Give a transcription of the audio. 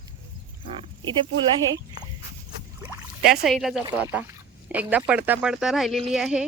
हां, इथे पूल आहे, त्या साईडला जातो आता. एकदा पडता पडता राहिलेली आहे.